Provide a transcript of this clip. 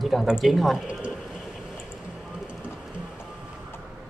Chỉ cần tàu chiến thôi.